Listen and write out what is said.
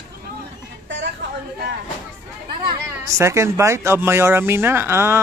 Second bite of Mayora Mina.